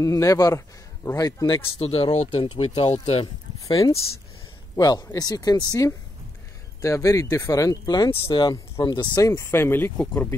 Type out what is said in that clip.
Never right next to the road and without a fence. Well, as you can see, they are very different plants. They are from the same family,